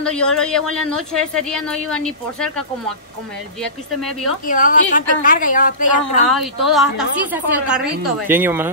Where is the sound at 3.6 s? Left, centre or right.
Centre.